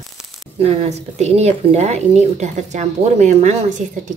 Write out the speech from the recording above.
Nah, seperti ini ya Bunda, ini udah tercampur, memang masih sedikit.